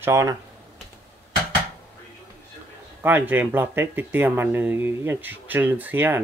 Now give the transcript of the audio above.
Cho nè. Có anh chị lo tết thì tiền mà nữ yên chỉ trừ xe.